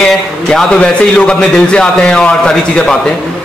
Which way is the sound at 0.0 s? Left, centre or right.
Centre.